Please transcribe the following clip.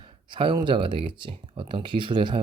사용자가 되겠지. 어떤 기술의 사용.